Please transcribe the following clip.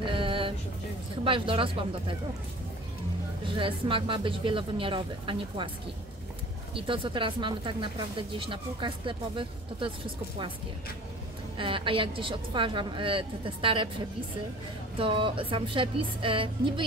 Chyba już dorosłam do tego, że smak ma być wielowymiarowy, a nie płaski. I to, co teraz mamy tak naprawdę gdzieś na półkach sklepowych, to jest wszystko płaskie. A jak gdzieś odtwarzam te stare przepisy, to sam przepis niby